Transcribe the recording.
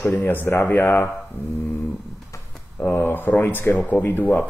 Poškodenia zdravia, chronického covidu a